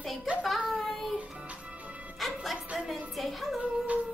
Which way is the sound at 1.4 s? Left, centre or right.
Right.